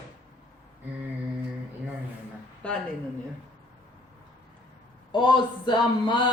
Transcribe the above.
İnanmıyorum ben. Ben de inanıyorum. O zaman.